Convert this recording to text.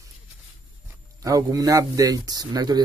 Hago como un update, una actualización.